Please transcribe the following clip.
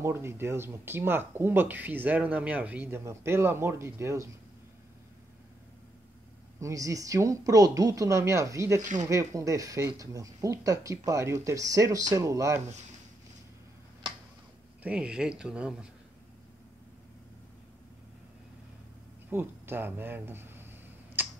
Amor de Deus, mano. Que macumba que fizeram na minha vida, meu. Pelo amor de Deus, mano. Não existiu um produto na minha vida que não veio com defeito, meu. Puta que pariu. Terceiro celular, mano. Tem jeito não, mano. Puta merda.